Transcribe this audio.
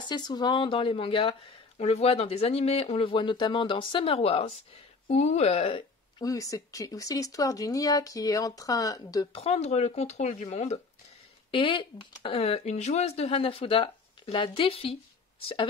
Assez souvent dans les mangas, on le voit dans des animés, on le voit notamment dans Summer Wars, où c'est l'histoire d'une IA qui est en train de prendre le contrôle du monde, et une joueuse de Hanafuda la défie